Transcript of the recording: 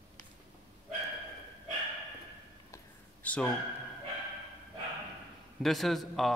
So this is a